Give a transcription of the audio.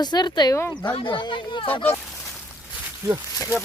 सरतय हो. नाही, ये. सावकाश. ये.